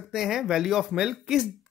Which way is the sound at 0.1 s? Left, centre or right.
Centre.